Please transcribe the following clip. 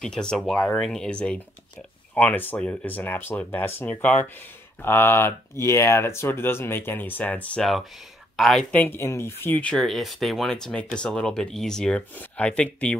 because the wiring is honestly is an absolute mess in your car. Yeah, that sort of doesn't make any sense. So I think in the future, if they wanted to make this a little bit easier, I think the